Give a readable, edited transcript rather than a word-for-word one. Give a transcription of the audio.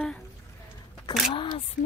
Классно.